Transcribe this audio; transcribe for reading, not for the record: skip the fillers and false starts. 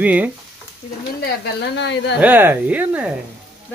ಇದ್ರ ಮುಂದೆ ಬೆಲ್ಲನ ಇದು. ಏ ಏನು?